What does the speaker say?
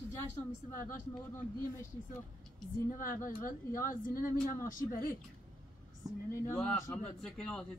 جشن میسه برداشت مردن دیمش نیسو زینه برداشت یا زینه نمی‌نم ماشی بری. زینه نمی‌نم ماشی بری. همه چکنه.